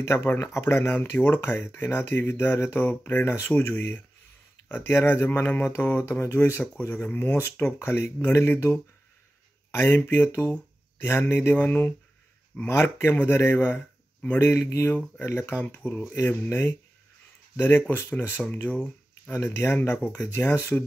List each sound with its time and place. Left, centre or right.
0.0 s speech: left
12.6 s speech: left
19.3 s speech: left